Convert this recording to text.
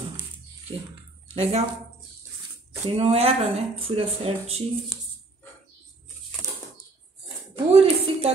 Aqui. Legal? Assim não erra, né? Fura certinho. Purificador.